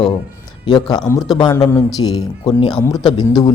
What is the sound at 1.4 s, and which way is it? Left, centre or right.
Speech, centre.